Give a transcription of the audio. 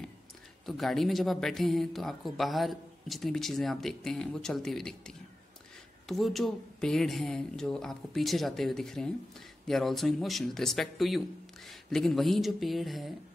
तो गाड़ी में जब आप बैठे हैं तो आपको बाहर जितनी भी चीज़ें आप देखते हैं वो चलती हुई दिखती हैं। तो वो जो पेड़ हैं जो आपको पीछे जाते हुए दिख रहे हैं, they are also in motion with respect to you. लेकिन वहीं जो पेड़ है।